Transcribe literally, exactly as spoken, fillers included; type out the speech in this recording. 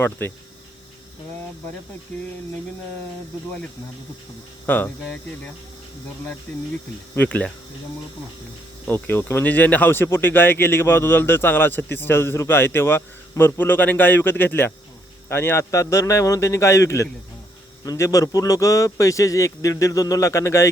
वाटतंय? तर बऱ्यापैकी नवीन अं, दूधवालेत ना, दूध उत्पादक, हां. त्यांनी गाया केल्या, दर नाही त्यांनी विकल्या. विकल्या. त्याच्यामुळे पण होतं. ओके ओके म्हणजे ज्यांनी हौसेपोटी गाय केली की बाबा दुधाला दर चांगला छत्तीस सदतीस रुपये आहे, तेव्हा भरपूर लोकांनी गाय विकत घेतल्या आणि आता दर नाही म्हणून त्यांनी गाय विकल्यात. विकल्यात, हा. म्हणजे भरपूर लोक पैसे जे एक दीड दीड दोन दोन लाखांना गाय.